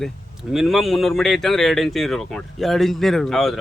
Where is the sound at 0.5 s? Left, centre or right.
Centre.